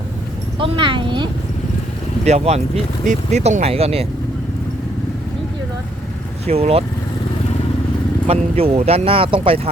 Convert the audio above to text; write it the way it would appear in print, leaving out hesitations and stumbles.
ตรงไหน เดี๋ยวก่อนพี่นี่ตรงไหนก่อนเนี่ย นี่คิวรถ คิวรถ มันอยู่ด้านหน้าต้องไปทาง